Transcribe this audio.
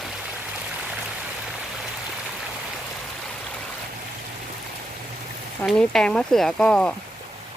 ตอนนี้แปลงมะเขือก็